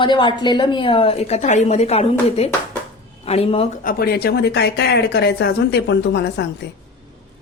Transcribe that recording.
मध्ये वाटलेलं मी एका थाळीमध्ये काढून घेते आणि मग आपण याच्यामध्ये काय काय ॲड करायचं अजून ते पण तुम्हाला सांगते.